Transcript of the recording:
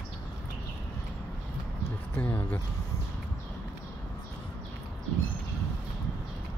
देखते हैं अगर।